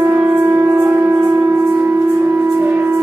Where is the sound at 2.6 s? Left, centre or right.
Right.